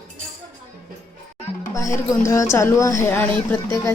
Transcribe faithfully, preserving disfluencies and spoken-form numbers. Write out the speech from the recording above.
बाहेर गोंधळ चालू आहे आणि प्रत्येका.